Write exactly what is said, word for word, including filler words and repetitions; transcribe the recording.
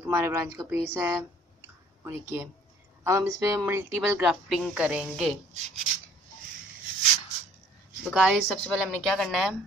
हमारे ब्रांच का पीस है और एक ये। अब हम इस पर मल्टीपल ग्राफ्टिंग करेंगे। तो गाइस सबसे पहले हमने क्या करना है,